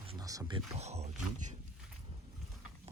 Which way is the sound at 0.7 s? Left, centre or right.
Centre.